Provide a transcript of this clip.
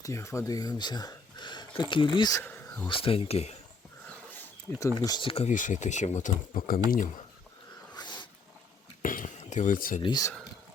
Подивимося. Такий ліс густенький. І тут більш цікавіше йти, чим там по камінням. Дивиться ліс.